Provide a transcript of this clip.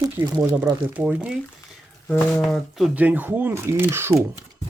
Їх можна брати по одній. Тут Дяньхун і Шу.